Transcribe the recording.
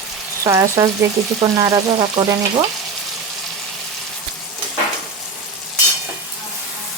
Soya sauce দিয়ে কিছুক্ষণ নাড়াচাড়া করে নেব।